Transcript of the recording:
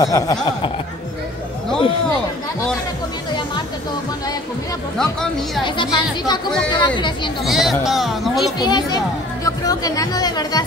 No, de verdad no te recomiendo llamarte todo cuando haya comida porque no comida, esa pancita como que va creciendo. Fiesta, no y fíjese, yo creo que Nano de verdad.